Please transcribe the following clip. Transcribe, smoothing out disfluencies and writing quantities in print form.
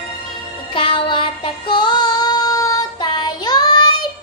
Ikaw at ako, tayo'y.